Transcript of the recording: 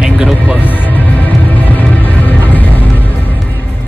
En grupos.